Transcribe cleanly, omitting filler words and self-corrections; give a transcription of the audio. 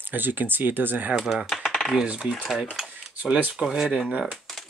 As you can see, it doesn't have a USB type. So let's go ahead and